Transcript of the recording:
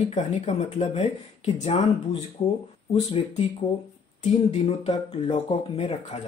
कहने का मतलब है कि जानबूझ को उस व्यक्ति को 3 दिनों तक लॉकअप में रखा जाता।